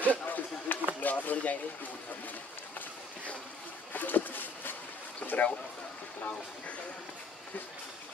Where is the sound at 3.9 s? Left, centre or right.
Left.